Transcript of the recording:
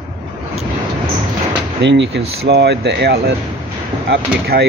Then you can slide the outlet up your cable.